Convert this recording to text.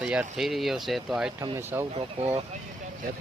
તૈયાર થઈ રહ્યો છે. તો આઠમે સૌ લોકો.